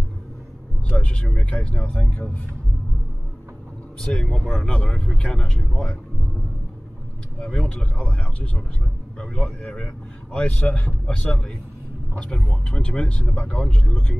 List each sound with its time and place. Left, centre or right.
0.8 s speech: centre
4.0 s speech: centre
7.3 s speech: centre